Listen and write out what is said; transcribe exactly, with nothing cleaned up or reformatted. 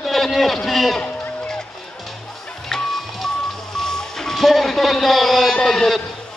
De eerste vier. Zorg dat je daarbij zit.